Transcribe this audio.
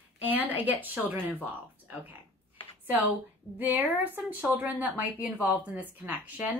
And I get children involved. Okay. So there are some children that might be involved in this connection.